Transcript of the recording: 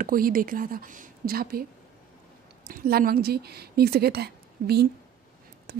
को ही देख रहा था, जहाँ पे लान वांगजी विंग से कहता है, विंग। तो।